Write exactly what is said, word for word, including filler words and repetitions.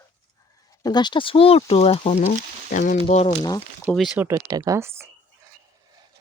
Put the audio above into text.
গাছটা ছোট এখনো, তেমন বড় না, খুবই ছোট একটা গাছ।